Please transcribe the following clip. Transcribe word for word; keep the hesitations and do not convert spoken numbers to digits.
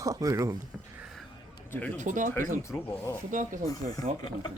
왜 이러는데? 잘 좀 초등학교 선 들어봐. 초등학교 선수야, 중학교 선수.